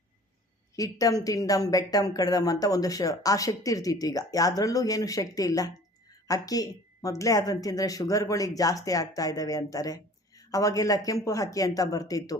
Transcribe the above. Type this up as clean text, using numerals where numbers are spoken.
ಹಿಟ್ಟಂ ತಿಂದಂ ಬೆಟ್ಟಂ ಕಡ್ದಮ್ ಅಂತ ಒಂದು ಆ ಶಕ್ತಿ ಇರ್ತಿತ್ತು. ಈಗ ಯಾವುದ್ರಲ್ಲೂ ಏನು ಶಕ್ತಿ ಇಲ್ಲ. ಅಕ್ಕಿ ಮೊದಲೇ ಅದನ್ನು ತಿಂದರೆ ಶುಗರ್ಗಳಿಗೆ ಜಾಸ್ತಿ ಆಗ್ತಾ ಇದ್ದಾವೆ ಅಂತಾರೆ. ಅವಾಗೆಲ್ಲ ಕೆಂಪು ಅಕ್ಕಿ ಅಂತ ಬರ್ತಿತ್ತು.